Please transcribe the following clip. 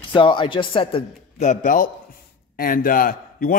So I just set the belt, and you want